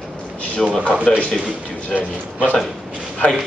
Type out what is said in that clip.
市場が拡大していくっていう時代にまさに入っ